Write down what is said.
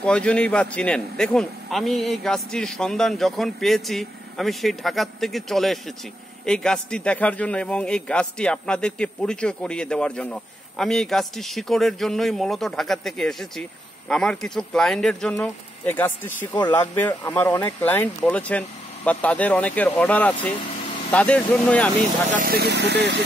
কয়জনই বা চিনেন? দেখুন, আমি এই গাছটির সন্ধান যখন পেয়েছি, আমি সেই ঢাকার থেকে চলে এসেছি এই গাছটি দেখার জন্য এবং এই গাছটি আপনাদেরকে পরিচয় করিয়ে দেওয়ার জন্য। আমি এই গাছটির শিকড়ের জন্যই মূলত ঢাকা থেকে এসেছি। আমার কিছু ক্লায়েন্টের জন্য এই গাছটির শিকড় লাগবে। আমার অনেক ক্লায়েন্ট বলেছেন বা তাদের অনেকের অর্ডার আছে, তাদের জন্যই আমি ঢাকার থেকে ছুটে এসেছি।